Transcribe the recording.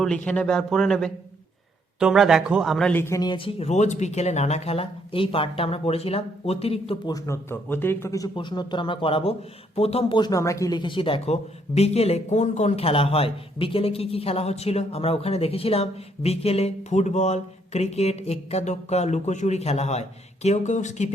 লিখে নেবে আর পড়ে নেবে। তোমরা দেখো, আমরা লিখে নিয়েছি রোজ বিকেলে নানা খেলা, এই পাঠটা আমরা পড়েছিলাম। অতিরিক্ত প্রশ্নোত্তর, অতিরিক্ত কিছু প্রশ্নোত্তর আমরা করাবো। প্রথম প্রশ্ন আমরা কি লিখেছি দেখো, বিকেলে কোন কোন খেলা হয়? বিকেলে কি কি খেলা হচ্ছিল আমরা ওখানে দেখেছিলাম। বিকেলে ফুটবল, ক্রিকেট, এক্কা দোক্কা, লুকোচুরি খেলা হয়। কেউ কেউ স্কিপিং।